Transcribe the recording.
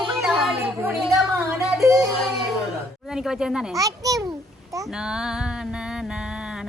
புனிதமானது. நிக்க வச்சிருந்தானே. நா, நா, நா.